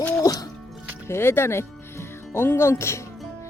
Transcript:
오, 대단해. 엉겅퀴.